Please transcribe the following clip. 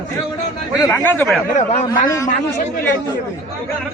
এটা ভাঙা তো ভাইয়া। মানুষ।